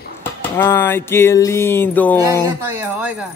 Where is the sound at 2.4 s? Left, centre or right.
Centre.